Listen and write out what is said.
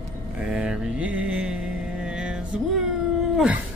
There he is. Woo!